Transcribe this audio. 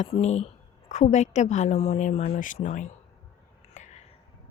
আপনি খুব একটা ভালো মনের মানুষ নয়।